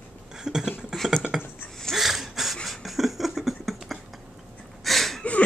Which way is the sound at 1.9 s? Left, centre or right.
Centre.